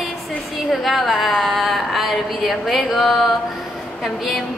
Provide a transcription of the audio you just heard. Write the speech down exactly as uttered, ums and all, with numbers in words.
Sushi jugaba al videojuego. También.